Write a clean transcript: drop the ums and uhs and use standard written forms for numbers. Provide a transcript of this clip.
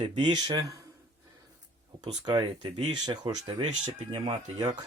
Більше, опускаєте більше, хочете вище піднімати, як.